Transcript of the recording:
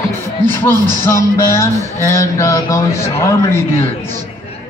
He's from some band and those Harmony dudes.